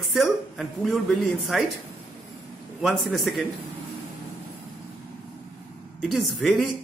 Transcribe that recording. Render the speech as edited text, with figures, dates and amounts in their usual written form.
Exhale and pull your belly inside once in a second. It is very